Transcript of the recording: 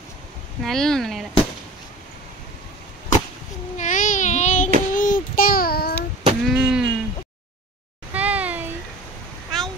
ନାଇଁ, ନାଇଁ। ହାଇ।